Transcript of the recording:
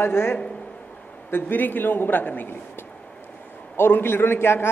जो है तदबीरें की लोगों को गुमराह करने के लिए। और उनके लीडरों ने क्या कहा?